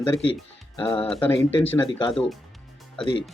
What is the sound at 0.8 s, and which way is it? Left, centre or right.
Speech, centre.